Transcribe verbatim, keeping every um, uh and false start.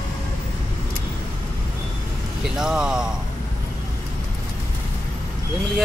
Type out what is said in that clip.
किला ये मिल गया।